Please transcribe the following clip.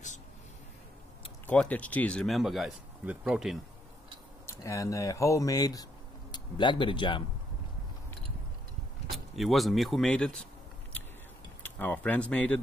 Cottage cheese, remember guys, with protein. And homemade blackberry jam. It wasn't me who made it. Our friends made it.